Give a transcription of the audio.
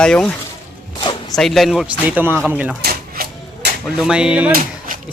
Tayong sideline works dito, mga kamukil, no? Although may